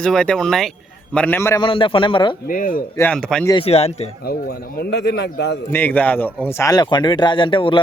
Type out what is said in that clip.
అయితే ఉన్నాయి. మరి నెంబర్ ఏమైనా ఉందా? Phone number? లేదు. అంత పని చేసి అంతే. ఉండదు నాకు దాదు. నీకు దాదు సార్లే. కొండవీటి రాజు అంటే ఊర్లో.